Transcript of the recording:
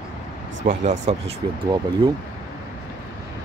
صباح لا صباح شوية الضوابه اليوم.